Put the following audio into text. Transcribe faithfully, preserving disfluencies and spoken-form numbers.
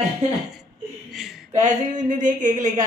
पैसे भी नहीं दिए, केक लेकर।